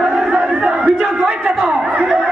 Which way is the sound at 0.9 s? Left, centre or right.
Centre.